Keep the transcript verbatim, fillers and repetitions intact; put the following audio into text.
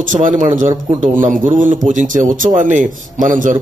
ఉత్సవాన్ని మనం జరుపుకుంటూ ఉన్నాం. గురువులను పూజించే ఉత్సవాన్ని మనం జరుపు.